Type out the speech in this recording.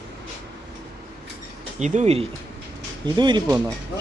ഇത് ഊരി പോന്നു.